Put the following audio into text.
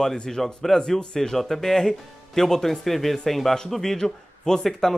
Consoles e Jogos Brasil, CJBR. Tem o botão inscrever-se aí embaixo do vídeo. Você que está no